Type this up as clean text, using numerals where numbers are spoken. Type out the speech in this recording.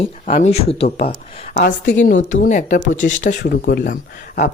আমি সুতপা। আজ থেকে নতুন একটা প্রচেষ্টা শুরু করলাম।